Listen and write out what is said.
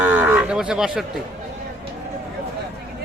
এটা বলছে 62।